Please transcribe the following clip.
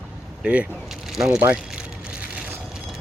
ดี นั่งลงไป